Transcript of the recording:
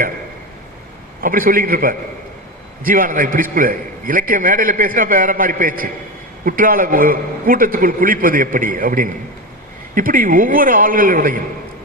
அப்படி சொல்லிக்கிட்டு இருப்பார் ஜீவானந்தா. இப்படி இலக்கிய மேடையில பேசினா வேற மாதிரி பேச்சு, குற்றால கூட்டத்துக்குள் குளிப்பது எப்படி அப்படின்னு. இப்படி ஒவ்வொரு ஆள்களுடையும்.